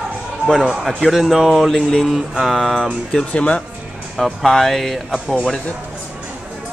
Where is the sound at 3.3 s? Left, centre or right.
Left.